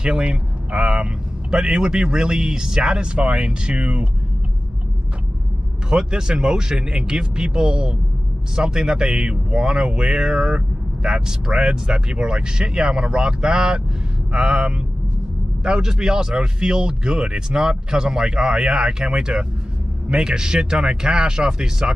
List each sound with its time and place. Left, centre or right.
0.0 s speech: right
5.9 s speech: centre